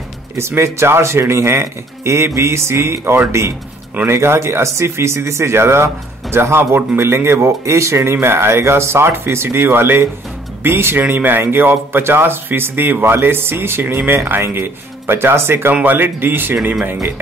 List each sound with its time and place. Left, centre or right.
0.4 s a man's voice: right